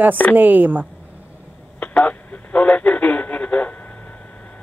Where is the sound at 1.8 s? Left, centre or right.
Left.